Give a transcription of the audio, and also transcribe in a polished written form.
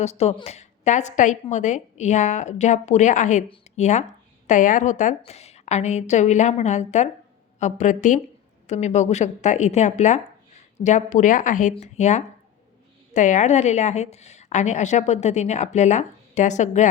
असतो त्याच टाईपमध्ये ह्या ज्या पुऱ्या आहेत ह्या तयार होतात आणि चवीला म्हणाल तर अप्रतिम. तुम्ही बघू शकता इथे आपल्या ज्या पुऱ्या आहेत ह्या तयार झालेल्या आहेत आणि अशा पद्धतीने आपल्याला त्या सगळ्या.